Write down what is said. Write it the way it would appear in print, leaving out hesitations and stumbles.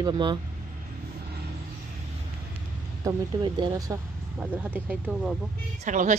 Bamo. Tomato bai 150. Bazar hati khai to babo. Sakla.